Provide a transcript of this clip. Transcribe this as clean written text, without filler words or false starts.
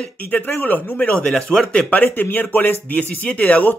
Y te traigo los números de la suerte para este miércoles 17 de agosto.